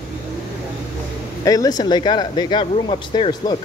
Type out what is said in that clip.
Hey, listen, they got room upstairs. Look.